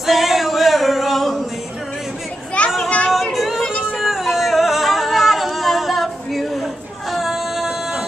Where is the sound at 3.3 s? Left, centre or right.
Centre.